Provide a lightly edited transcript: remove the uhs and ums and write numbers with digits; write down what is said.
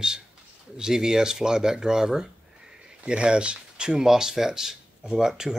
ZVS flyback driver. It has two MOSFETs of about